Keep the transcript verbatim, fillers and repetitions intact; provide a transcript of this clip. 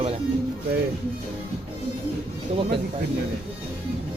มาเลย เลย ก็ว่า มันสิขึ้นอยู่นี่.